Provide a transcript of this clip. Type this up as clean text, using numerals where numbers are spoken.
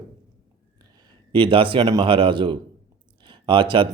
ఈ దాస్యాణి మహారాజు ఆధ్యాత్మిక.